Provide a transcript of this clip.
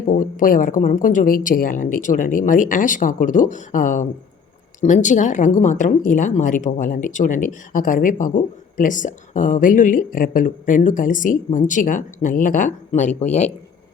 పోయే వరకు మనం కొంచెం వెయిట్ చేయాలండి. చూడండి, మరి యాష్ కాకూడదు, మంచిగా రంగు మాత్రం ఇలా మారిపోవాలండి. చూడండి, ఆ కరివేపాకు ప్లస్ వెల్లుల్లి రెబ్బలు రెండు కలిసి మంచిగా నల్లగా మారిపోయాయి.